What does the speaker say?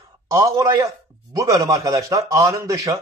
A olayı bu bölüm arkadaşlar. A'nın dışı.